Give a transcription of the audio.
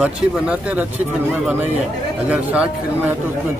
अच्छी बनाते और अच्छी फिल्में बनाई है। अगर 60 फिल्में हैं तो उसमें।